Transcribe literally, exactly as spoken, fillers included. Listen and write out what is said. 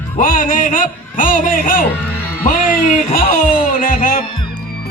ว่าไงครับ เข้าไม่เข้า ไม่เข้านะครับ